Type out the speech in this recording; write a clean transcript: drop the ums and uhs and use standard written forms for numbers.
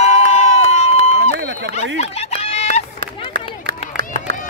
على مالك يا إبراهيم.